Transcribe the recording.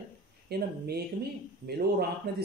එහෙනම් මේක මේ මෙලෝ රහක් නැති.